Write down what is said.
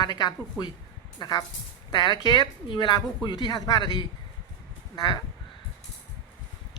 ในการพูดคุยนะครับ แต่ละเคสมีเวลาพูดคุยอยู่ที่ 55 นาที นะฮะ